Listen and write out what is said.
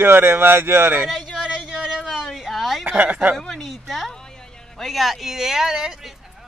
Llore, más llore. Llore, llore, llore, mami. Ay, mami, está muy bonita. Oiga, idea de...